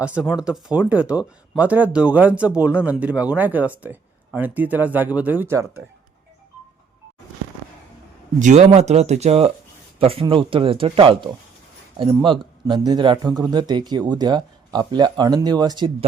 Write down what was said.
असं म्हणत तो फोन ठेवतो. मात्र या दोघांचं बोलणं नंदिनी मागून ऐकत असते आणि ती त्याला जागेबद्दल विचारते. जीवा मात्र त्याच्या प्रश्नाला उत्तर द्यायचं टाळतो आणि मग नंदिनी त्याला आठवण करून देते की उद्या आपल्या आनंद निवासची.